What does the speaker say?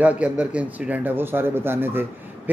के अंदर के इंसिडेंट है वो सारे बताने थे।